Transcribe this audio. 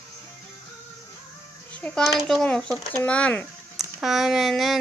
시간은 조금 없었지만 다음에는.